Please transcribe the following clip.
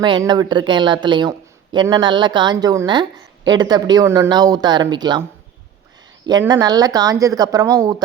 எண்ணெய் விட்டுருக்கேன் எல்லாத்துலேயும். எண்ணெய் நல்லா காஞ்ச உடனே எடுத்து அப்படியே ஒன்று ஒன்றா ஊற்ற ஆரம்பிக்கலாம். எண்ணெய் நல்லா காஞ்சதுக்கப்புறமா ஊற்ற.